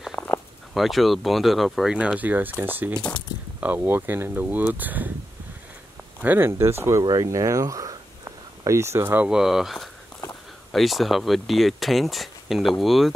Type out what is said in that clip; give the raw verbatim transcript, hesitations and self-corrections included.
I'm actually bundled up right now, as you guys can see. Uh, walking in the woods. Heading this way right now. I used to have a, I used to have a deer tent in the woods.